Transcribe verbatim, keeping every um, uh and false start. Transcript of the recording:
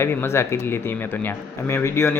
આવી મજા કરી લીધી અમે તો ત્યાં. અમે વિડીયોને.